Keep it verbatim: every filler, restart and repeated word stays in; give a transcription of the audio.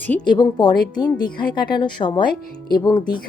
এবং পরের দিন দীঘায় কাটানোর সময় এবং দীঘা।